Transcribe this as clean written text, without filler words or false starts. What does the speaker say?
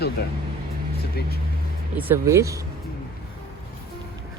Children. It's a beach. It's a beach.